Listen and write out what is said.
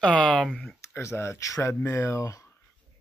There's a treadmill.